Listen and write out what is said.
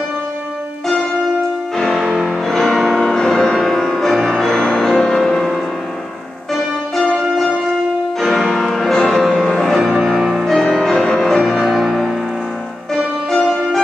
(no speech)